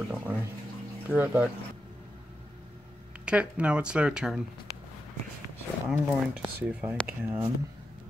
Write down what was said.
Don't worry. Be right back. Okay, now it's their turn. So I'm going to see if I can.